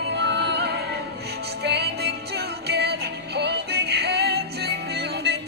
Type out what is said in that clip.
Standing together, holding hands in unity.